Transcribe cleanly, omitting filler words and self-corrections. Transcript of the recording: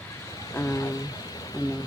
Ano.